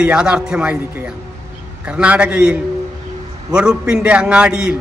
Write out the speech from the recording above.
യാഥാർത്ഥ്യമായിരിക്കുകയാണ്. കർണാടകയിൽ വെറുപ്പിന്റെ അങ്ങാടിയിൽ.